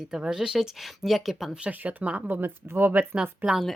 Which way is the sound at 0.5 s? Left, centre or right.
Centre.